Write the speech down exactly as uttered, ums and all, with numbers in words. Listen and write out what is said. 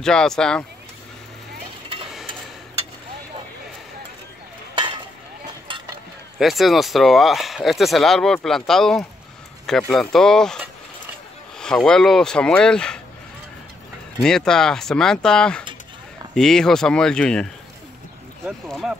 Good job, Sam. Este es nuestro, este es el árbol plantado que plantó abuelo Samuel, nieta Samantha y hijo Samuel Junior